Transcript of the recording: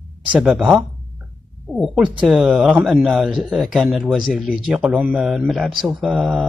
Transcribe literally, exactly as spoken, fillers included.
بسببها. وقلت رغم أن كان الوزير اللي يجي يقول لهم الملعب سوف.